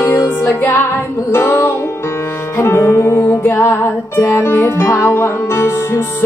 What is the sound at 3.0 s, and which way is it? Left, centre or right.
Music, left.